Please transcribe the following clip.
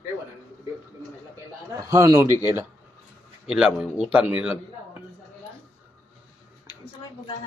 Ano di kaila? Ila mo yung utan mo nila. Unsa may bugahan?